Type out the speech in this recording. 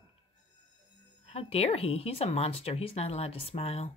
How dare he? He's a monster. He's not allowed to smile.